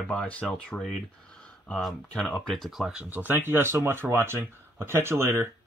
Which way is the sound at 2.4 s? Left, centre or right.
Centre.